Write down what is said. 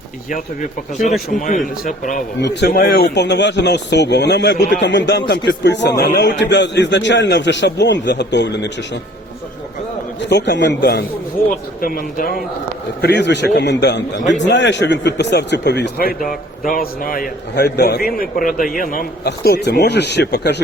Я тобі показав, що маю на це право. Ну, це має уповноважена особа, вона має бути комендантом підписана. Вона у тебе изначально вже шаблон заготовлений чи що? Хто комендант? Вот комендант. Прізвище коменданта. Він знає, що він підписав цю повістку? Гайдак, да, знає. Гайдак. Бо він і передає нам. А хто це? Можеш ще покажи.